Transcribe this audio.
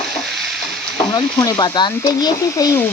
আমরা ধনে পাতা আনতে গিয়েছি সেই।